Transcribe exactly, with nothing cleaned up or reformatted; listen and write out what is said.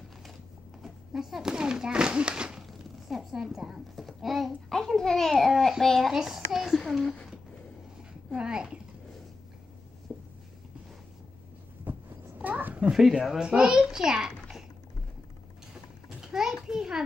That's upside down. It's upside down. Yeah. I can turn it the right way up. This is from right. Stop. Read out there. To Jack. Hope you have.